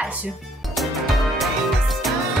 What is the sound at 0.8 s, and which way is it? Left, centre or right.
Music, centre.